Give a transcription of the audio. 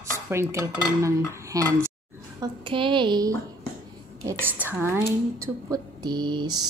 Sprinkle ko lang ng hands. Okay, it's time to put this.